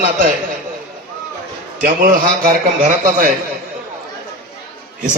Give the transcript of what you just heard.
नातं आहे, त्यामुळं हा कार्यक्रम घरातलाच आहे. हे.